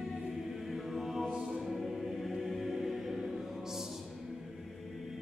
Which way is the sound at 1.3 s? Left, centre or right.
Centre.